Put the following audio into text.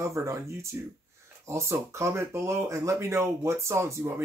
Covered on YouTube. Also, comment below and let me know what songs you want me